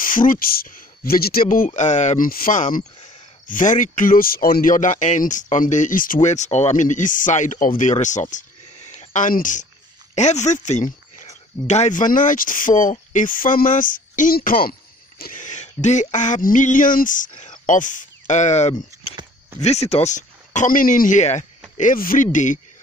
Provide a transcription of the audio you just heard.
Fruits, vegetable farm very close on the other end, on the eastwards, or I mean the east side of the resort. And everything galvanized for a farmer's income. There are millions of visitors coming in here every day.